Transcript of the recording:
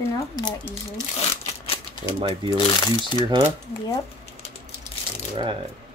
Up more easily. So. That might be a little juicier, huh? Yep. All right.